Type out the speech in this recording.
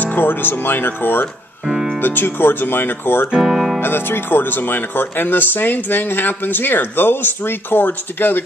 Chord is a minor chord, the 2 chord's a minor chord, and the 3 chord is a minor chord. And the same thing happens here. Those three chords together.